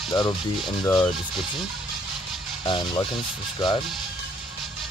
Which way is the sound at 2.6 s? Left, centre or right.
Centre.